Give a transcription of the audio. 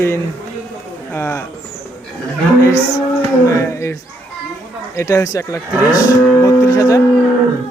এটা হচ্ছে 1,30,32,000।